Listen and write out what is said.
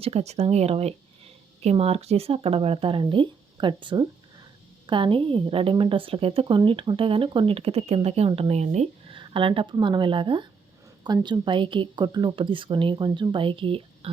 ఖచ్చితంగా 20కి మార్క్ చేసి అక్కడ పెడతారండి కట్స్. కానీ రెడీమేడ్ డ్రెస్సులకైతే కొన్నిటికి ఉంటాయి కానీ కొన్నిటికైతే కిందకే ఉంటున్నాయండి. అలాంటప్పుడు మనం ఇలాగా కొంచెం పైకి కొట్లు ఉప్పు తీసుకొని కొంచెం పైకి.